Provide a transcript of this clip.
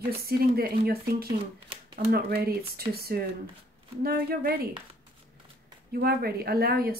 You're sitting there and you're thinking, I'm not ready, it's too soon. No, you're ready. You are ready. Allow